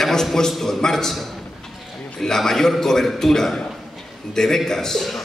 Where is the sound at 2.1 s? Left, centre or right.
Centre.